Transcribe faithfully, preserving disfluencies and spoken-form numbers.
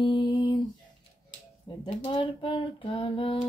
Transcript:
With the purple color.